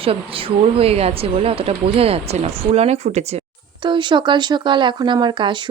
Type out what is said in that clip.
সব ঝোর হয়ে গেছে বলে অতটা বোঝা যাচ্ছে না, ফুল অনেক ফুটেছে। তো সকাল সকাল এখন আমার কাজ।